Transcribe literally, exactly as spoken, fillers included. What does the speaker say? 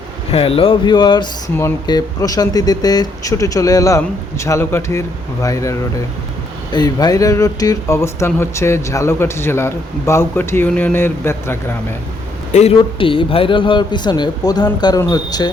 Hello viewers, মনকে প্রশান্তি দিতে ছুটে চলে এলাম ঝালকাঠির ভাইরাল রোডে। এই ভাইরাল রোডটির অবস্থান হচ্ছে ঝালকাঠি জেলার বাউকাঠি ইউনিয়নের বেত্রা গ্রামে। এই রোডটি ভাইরাল হওয়ার পিছনে প্রধান কারণ হচ্ছে।